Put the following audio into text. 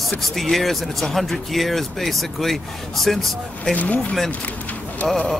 60 years, and it's 100 years basically since a movement.